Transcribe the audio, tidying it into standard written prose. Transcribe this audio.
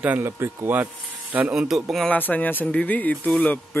Dan lebih kuat. Dan untuk pengelasannya sendiri itu lebih